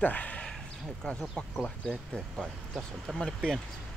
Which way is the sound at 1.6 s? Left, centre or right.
Centre.